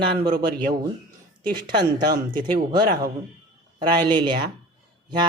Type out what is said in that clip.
बरोबर येऊन, तिष्ठंतम तिथे उभं राहून राहिलेल्या ह्या.